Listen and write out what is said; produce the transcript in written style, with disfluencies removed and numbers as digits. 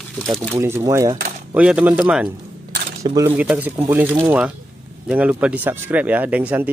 Kita kumpulin semua ya. Oh ya teman-teman, sebelum kita kumpulin semua, jangan lupa di subscribe ya, Daeng Santi.